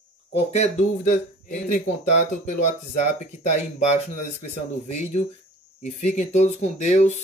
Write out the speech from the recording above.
Qualquer dúvida, entre em contato pelo WhatsApp que está aí embaixo na descrição do vídeo. E fiquem todos com Deus.